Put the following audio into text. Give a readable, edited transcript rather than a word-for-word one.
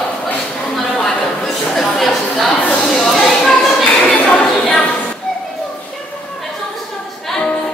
Onlara mal olmuş. 40 yaşında satıyor. Çalış çalış.